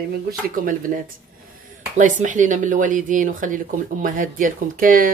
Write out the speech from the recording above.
ما نقولش لكم البنات، الله يسمح لينا من الوالدين وخلي لكم الأمهات ديالكم.